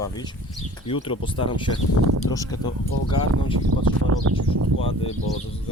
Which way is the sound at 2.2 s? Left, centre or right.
Left.